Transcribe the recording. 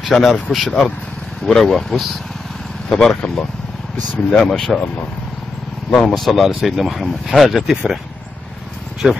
عشان يعرف يخش الأرض وروح. بص تبارك الله، بسم الله ما شاء الله، اللهم صل على سيدنا محمد. حاجة تفرح. شوف.